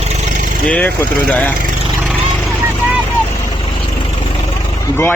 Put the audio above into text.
એ કૂતરું જાય.